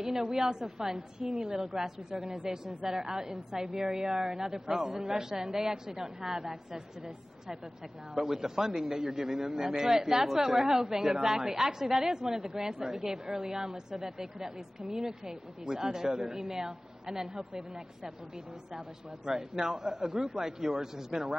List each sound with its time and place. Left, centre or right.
0.0 s a woman's voice: centre
4.6 s a man's voice: right
4.9 s a woman's voice: centre
8.2 s a woman's voice: centre
19.2 s a woman's voice: centre